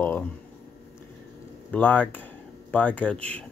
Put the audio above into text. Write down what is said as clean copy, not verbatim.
Black package.